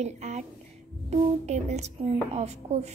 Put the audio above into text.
We'll add 2 tablespoons of